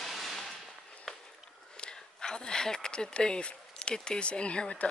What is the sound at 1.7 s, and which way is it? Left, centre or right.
Speech, centre.